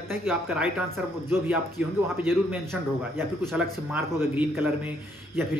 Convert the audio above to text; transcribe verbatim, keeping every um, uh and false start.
है कि आपका राइट आंसर जो भी आप किए होंगे वहाँ पे जरूर मेंशन होगा, या फिर कुछ अलग से मार्क होगा ग्रीन कलर में या फिर।